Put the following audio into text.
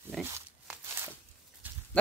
Đấy.